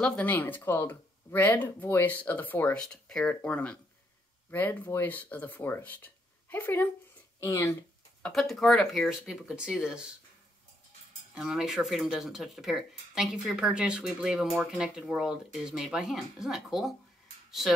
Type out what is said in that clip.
Love the name. It's called Red Voice of the Forest Parrot Ornament. Red Voice of the Forest. Hey, Freedom. And I put the card up here so people could see this. I'm going to make sure Freedom doesn't touch the parrot. Thank you for your purchase. We believe a more connected world is made by hand. Isn't that cool? So